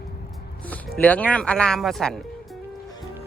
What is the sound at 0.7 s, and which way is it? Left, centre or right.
Speech, centre.